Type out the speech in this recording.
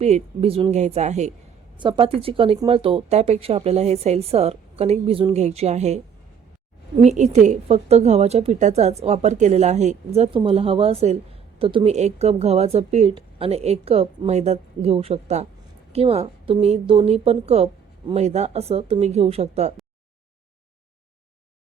पीठ भिजवून घ्यायचं आहे. चपातीची कणिक मळतो त्यापेक्षा आपल्याला हे सैलसर कणिक भिजून घ्यायची आहे. मी इथे फक्त गव्हाच्या पिठाचाच वापर केलेला आहे. जर तुम्हाला हवं असेल तर तुम्ही 1 कप गव्हाचं पीठ आणि 1 कप मैदा घेऊ शकता किंवा तुम्ही दोन्ही पण कप मैदा असं तुम्ही घेऊ शकता.